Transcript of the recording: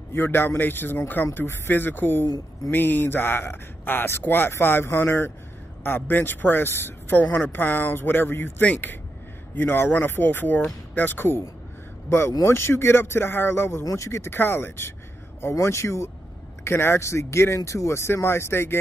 Your domination is going to come through physical means. I squat 500, I bench press 400 pounds, whatever you think. You know, I run a 4.4, that's cool. But once you get up to the higher levels, once you get to college, or once you can actually get into a semi-state game,